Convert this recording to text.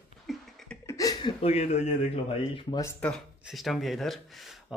Okay तो ये देख लो भाई, मस्त सिस्टम भी है इधर।